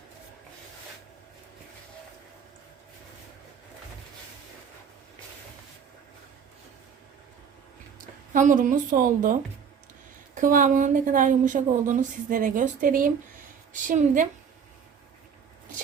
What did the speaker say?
Hamurumuz oldu. Kıvamının ne kadar yumuşak olduğunu sizlere göstereyim. Şimdi.